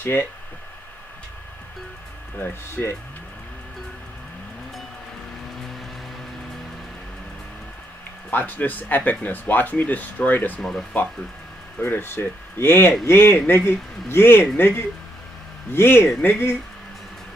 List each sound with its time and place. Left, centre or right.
0.0 s speech: left
2.3 s speech: left
8.3 s speech: left
10.6 s speech: centre
11.8 s speech: left
15.7 s speech: left